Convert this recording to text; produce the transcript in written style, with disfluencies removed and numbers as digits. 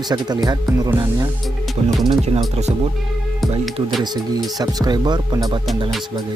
Bisa kita lihat penurunannya, penurunan channel tersebut, baik itu dari segi subscriber, pendapatan, dan lain sebagainya.